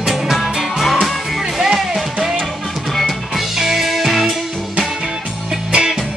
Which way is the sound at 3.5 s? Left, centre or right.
Centre.